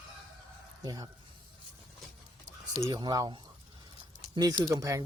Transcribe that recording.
นี่ครับ สีของเรา นี่คือกำแพง